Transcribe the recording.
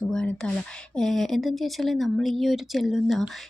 സുബ്ഹാനഹു വ തആല. എന്തെന്ന് വെച്ചാൽ നമ്മൾ ഈ ഒരു ചെല്ലുന്ന.